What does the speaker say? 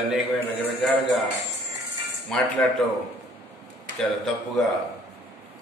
అనేకమైన రకరకాలుగా మాట్లాడటం చాలా తప్పుగా.